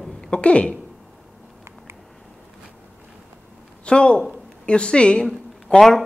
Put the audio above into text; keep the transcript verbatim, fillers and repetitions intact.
Okay. So, you see, corpus.